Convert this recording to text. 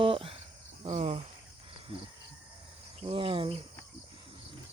Oh. Ayan.